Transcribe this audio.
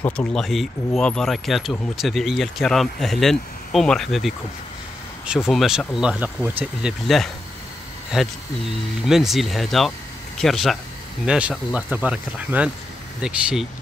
ورحمة الله وبركاته. متابعي الكرام، أهلا ومرحبا بكم. شوفوا ما شاء الله لا قوة إلا بالله، هذا المنزل هذا كيرجع ما شاء الله تبارك الرحمن، داك الشيء.